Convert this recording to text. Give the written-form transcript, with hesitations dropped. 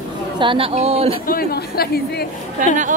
Sana all. Ito may mga lazy. Sana all.